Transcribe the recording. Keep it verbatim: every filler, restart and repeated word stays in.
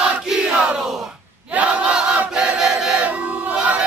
Ki Aroa.